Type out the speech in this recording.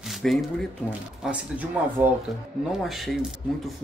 Bem bonitona. A cinta de uma volta não achei muito